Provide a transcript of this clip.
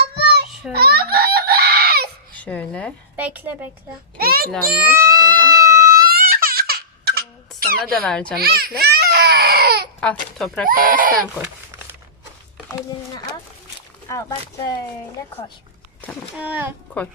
Şöyle. Şöyle. Bekle bekle. Köklenmiş. Buradan. Sana da vereceğim, bekle. Al, toprakları sen koy. Elini al. Al bak, böyle koy. Tamam. Koy.